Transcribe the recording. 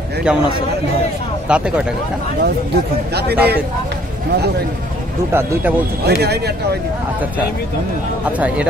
কেমন আছেন? দাঁতে কয়টা কাকা? দাঁতে দুটা, দুইটা বলছে। আচ্ছা আচ্ছা আচ্ছা, এটা।